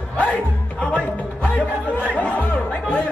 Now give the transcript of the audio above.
เฮ้ย เอาไป เฮ้ย ไปก่อน